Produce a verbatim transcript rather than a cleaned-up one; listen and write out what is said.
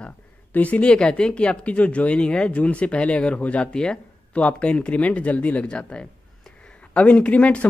तो इसीलिए कहते हैं कि आपकी जो ज्वाइनिंग है जून से पहले अगर हो जाती है तो आपका इंक्रीमेंट जल्दी लग जाता है। अब इंक्रीमेंट।